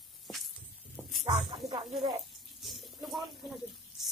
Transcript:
Dah, kami, kami, dek. Lu gua kena tu.